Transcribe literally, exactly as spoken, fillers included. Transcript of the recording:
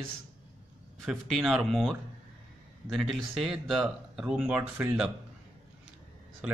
Is fifteen or more, then it will say the room got filled up. So